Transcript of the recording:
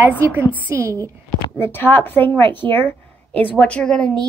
As you can see, the top thing right here is what you're going to need.